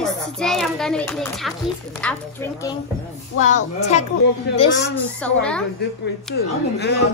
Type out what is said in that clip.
Today I'm going to be eating Takis without drinking, well, technically this soda.